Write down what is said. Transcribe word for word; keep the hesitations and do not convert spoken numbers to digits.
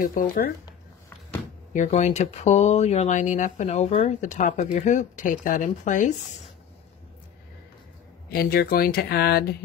Hoop over. You're going to pull your lining up and over the top of your hoop, tape that in place, and you're going to add